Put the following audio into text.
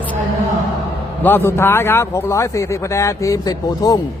รอบสุดท้ายครับ 640คะแนนทีมสิทธิ์ปู่ทุ่ง